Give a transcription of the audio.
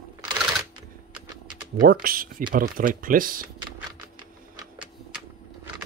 Works if you put it in the right place.